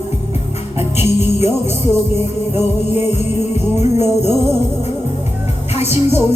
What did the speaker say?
기억 속에 너의 이름 불러도 다시 볼.